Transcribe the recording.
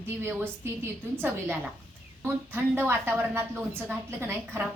अगदी व्यवस्थित इथून चवीला लागतं. म्हणून थंड वातावरणात लोणचं घातलं का नाही खराब.